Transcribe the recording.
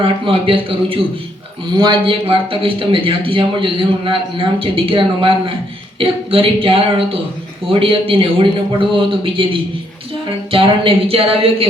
8માં અભ્યાસ કરું છું. હું આજે એક વાર્તા કહીશ, તમે ધ્યાનથી સાંભળજો. જેનું નામ છે દીકરાનો મારનાર. એક ગરીબ ચારણ હતો. હોળી હતી ને હોળીનો પડવો હતો. બીજે દી ચારણને વિચાર આવ્યો કે